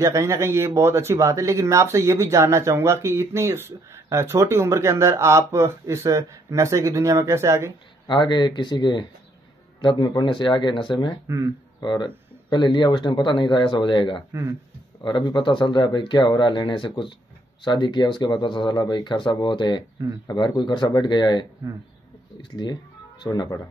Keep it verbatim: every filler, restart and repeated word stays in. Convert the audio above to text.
या कहीं ना कहीं ये बहुत अच्छी बात है। लेकिन मैं आपसे ये भी जानना चाहूंगा कि इतनी छोटी उम्र के अंदर आप इस नशे की दुनिया में कैसे आ गए? आ गए किसी के लत में पड़ने से आ गए नशे में। हम्म। और पहले लिया उस टाइम पता नहीं था ऐसा हो जाएगा, और अभी पता चल रहा है भाई क्या हो रहा है लेने से। कुछ शादी किया उसके बाद पता चला भाई खर्चा बहुत है, अब हर कोई खर्चा बढ़ गया है, इसलिए छोड़ना पड़ा।